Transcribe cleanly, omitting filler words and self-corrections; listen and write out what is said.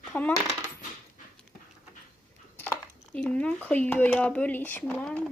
Tamam. Elimden kayıyor ya. Böyle işim var mı?